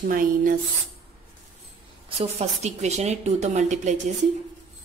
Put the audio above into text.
Minus. So first equation 2తో multiply చేసి.